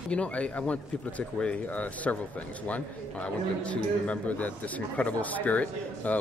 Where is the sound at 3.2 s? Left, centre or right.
Left.